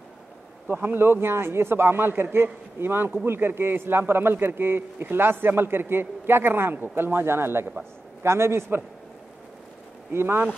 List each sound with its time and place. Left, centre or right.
0.7 s a man's voice: right
10.1 s a man's voice: right